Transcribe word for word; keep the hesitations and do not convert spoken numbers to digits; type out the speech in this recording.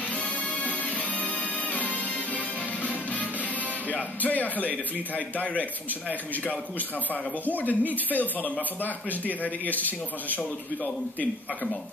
Ja, twee jaar geleden verliet hij Direct om zijn eigen muzikale koers te gaan varen. We hoorden niet veel van hem, maar vandaag presenteert hij de eerste single van zijn solo-debuutalbum Tim Akkerman.